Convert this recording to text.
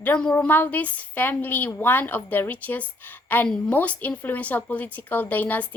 The Romualdez family, one of the richest and most influential political dynasty